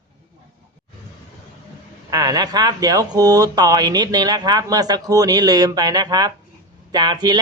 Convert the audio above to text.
นะครับ เดี๋ยวครูต่ออีกนิดนึงนะครับ เมื่อสักครู่นี้ลืมไปนะครับ จากที